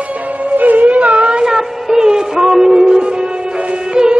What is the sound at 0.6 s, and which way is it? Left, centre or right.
Music, right.